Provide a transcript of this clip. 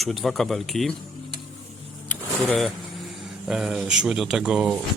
Szły dwa kabelki, które szły do tego.